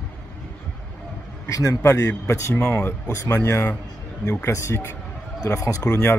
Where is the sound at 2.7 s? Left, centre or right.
Left.